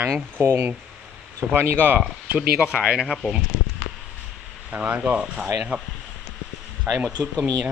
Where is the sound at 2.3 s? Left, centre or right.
Centre.